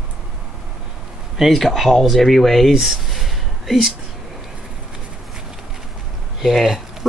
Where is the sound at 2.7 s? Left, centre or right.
Centre.